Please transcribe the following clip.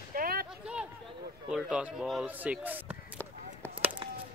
Full toss ball, 6.